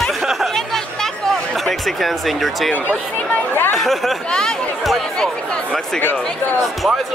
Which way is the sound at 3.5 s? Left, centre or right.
Left.